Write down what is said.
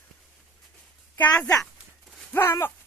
Casa! Vamos!